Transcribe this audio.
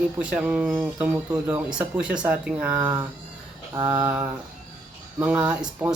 Po siyang tumutulong. Isa po siya sa ating mga sponsor.